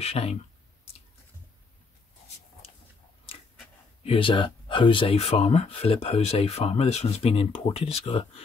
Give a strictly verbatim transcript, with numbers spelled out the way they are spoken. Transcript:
Shame. Here's a Jose Farmer, Philip Jose Farmer. This one's been imported. It's got a